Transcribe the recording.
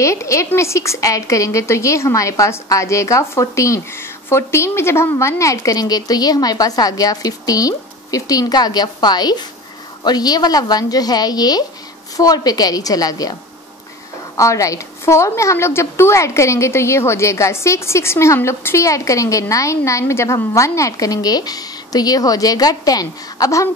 8, 8 में 6 ऐड करेंगे तो ये हमारे पास आ जाएगा 14। 14 में जब हम 1 ऐड करेंगे तो ये हमारे पास आ गया 15, 15 का आ गया 5 और ये वाला 1 जो है ये 4 पे कैरी चला गया। ऑलराइट, 4 में हम लोग जब 2 ऐड करेंगे तो ये हो जाएगा 6, 6 में हम लोग 3 ऐड करेंगे 9, 9 में जब हम 1 ऐड करेंगे तो ये हो जाएगा 10। अब हम